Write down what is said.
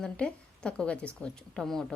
ఉంటే తక్కువగా తీసుకోవచ్చు. టమోటో.